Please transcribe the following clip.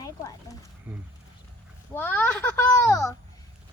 ไม้กวาดมัน ว้าว.